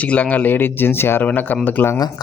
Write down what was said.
Ladies gents யார் வேணால் கறந்துக்கலாங்க.